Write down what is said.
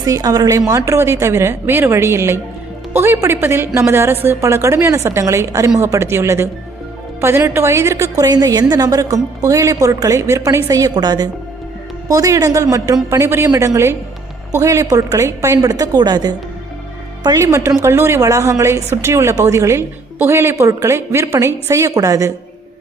அவர்களை மாற்றுவதை தவிர வேறு வழியில்லை. புகைப்பிடிப்பதில் நமது அரசு பல கடுமையான சட்டங்களை அறிமுகப்படுத்தியுள்ளது. 18 வயதிற்கு குறைந்த எந்த நபருக்கும் புகையிலை பொருட்களை விற்பனை செய்யக்கூடாது. பொது இடங்கள் மற்றும் பணிபுரியும் இடங்களில் புகையிலை பொருட்களை பயன்படுத்தக்கூடாது. பள்ளி மற்றும் கல்லூரி வளாகங்களை சுற்றியுள்ள பகுதிகளில் புகையிலை பொருட்களை விற்பனை செய்யக்கூடாது.